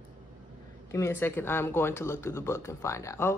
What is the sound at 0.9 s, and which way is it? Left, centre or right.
Speech, centre.